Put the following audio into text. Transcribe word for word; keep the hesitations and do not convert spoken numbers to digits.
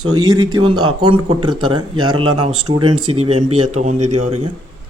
So ಈ ರೀತಿ ಒಂದು ಅಕೌಂಟ್ ಕೊಟ್ಟಿರ್ತಾರೆ ಯಾರೆಲ್ಲ ನಾವು ಸ್ಟೂಡೆಂಟ್ಸ್ ಇದ್ದೀವಿ, M B A ತೊಗೊಂಡಿದ್ದೀವಿ ಅವರಿಗೆ.